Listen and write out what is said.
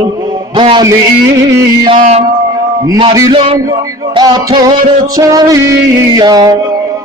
বলিয়া মারিল পাথর ছড়িয়া।